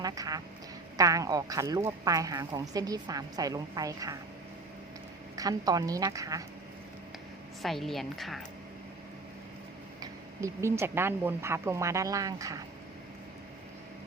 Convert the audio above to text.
นะคะ กางออกค่ะรวบปลายหางของเส้นที่3ใส่ลงไปค่ะ ขั้นตอนนี้นะคะ ใส่เหรียญค่ะ ริบบิ้นจากด้านบนพับลงมาด้านล่างค่ะ